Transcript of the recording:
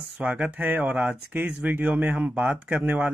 स्वागत है। और आज के इस वीडियो में हम बात करने वाले।